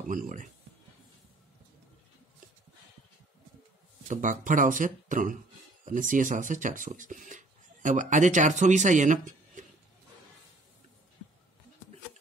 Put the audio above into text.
વડે, તો ભાગફળ આવશે 3 અને શેષ આવશે 420. હવે આજે 420 આવી એને.